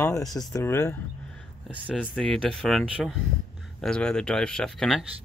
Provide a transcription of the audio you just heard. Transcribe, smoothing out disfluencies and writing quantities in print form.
This is the rear. This is the differential. There's where the drive shaft connects.